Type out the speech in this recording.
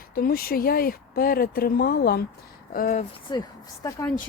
Тому що я їх перетримала в стаканчиках.